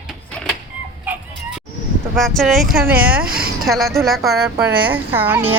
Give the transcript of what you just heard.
তো বাচ্চারা এখানে খেলাধুলা করার পরে খাওয়া নিয়ে।